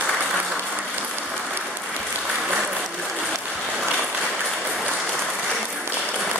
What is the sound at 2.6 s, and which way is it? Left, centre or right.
Applause, centre.